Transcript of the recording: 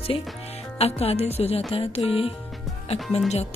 से अक आदेश हो जाता है तो ये अक बन जाता।